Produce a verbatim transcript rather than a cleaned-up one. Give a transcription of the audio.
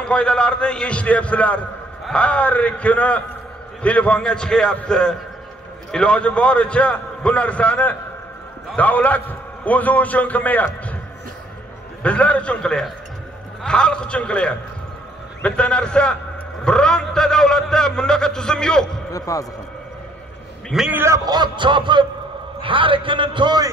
Qoidalarni eshityapsizlar. Har kuni telefonga chiqyapti. Iloji boricha bu narsani davlat o'zi uchun qilmayapti. Bizlar uchun qilyapti. Xalq uchun qilyapti. Bitta narsa, bironta davlatda bunaqa tuzum yo'q. Minglab ot chopib, har kuni to'y.